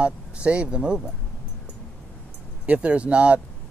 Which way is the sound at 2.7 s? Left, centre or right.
Right.